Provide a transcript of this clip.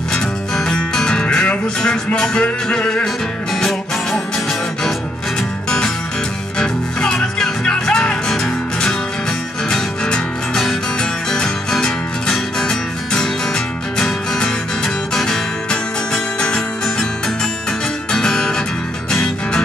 Ever since my baby walked on that door. Come on, let's get him, Scott. Hey!